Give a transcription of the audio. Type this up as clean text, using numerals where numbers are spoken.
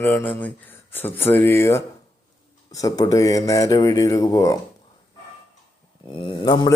Subscribe ചെയ്യുക, support ചെയ്യുക. നേരെ വീഡിയോയിലേക്ക് പോകാം. നമ്മുടെ